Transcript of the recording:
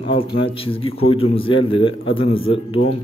Altına çizgi koyduğumuz yerlere adınızı, doğum